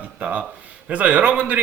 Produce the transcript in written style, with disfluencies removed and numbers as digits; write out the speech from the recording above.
있다. 그래서 여러분들이